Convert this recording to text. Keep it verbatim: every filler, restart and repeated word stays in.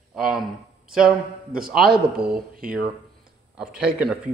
Um, so this eye of the bull here, I've taken a few.